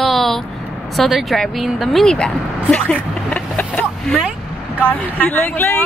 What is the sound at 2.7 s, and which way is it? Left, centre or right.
Vehicle, left.